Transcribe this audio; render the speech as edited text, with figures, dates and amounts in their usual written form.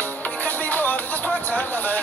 We could be more than just part-time lovers.